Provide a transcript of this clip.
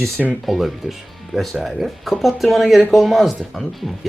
Cisim olabilir vesaire. Kapattırmana gerek olmazdı. Anladın mı?